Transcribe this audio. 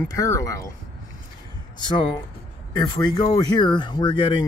Parallel. So if we go here, we're getting